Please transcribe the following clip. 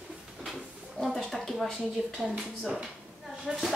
On też taki właśnie dziewczęcy wzór. Rzecz.